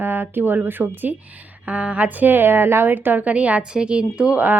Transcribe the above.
কি বলবো সবজি আছে, লাউয়ের তরকারি আছে কিন্তু।